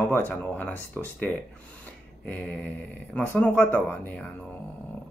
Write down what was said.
おばあちゃんのお話として、まあ、その方はね、